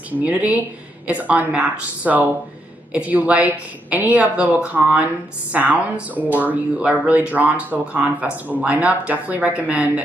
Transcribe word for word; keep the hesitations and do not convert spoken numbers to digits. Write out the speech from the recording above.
Community is unmatched. So if you like any of the Wakaan sounds or you are really drawn to the Wakaan Festival lineup, definitely recommend.